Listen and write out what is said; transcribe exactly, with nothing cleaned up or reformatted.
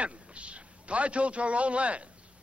Title to our own land.